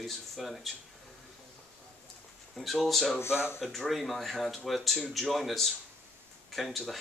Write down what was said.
Piece of furniture. And it's also about a dream I had where two joiners came to the